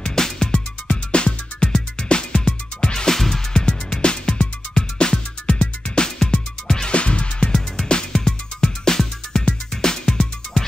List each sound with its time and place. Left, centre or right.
0.0 s music: centre
6.9 s music: left